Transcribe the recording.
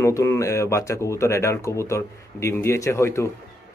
নতুন বাচ্চা কবুতর, অ্যাডাল্ট কবুতর ডিম দিয়েছে হয়তো।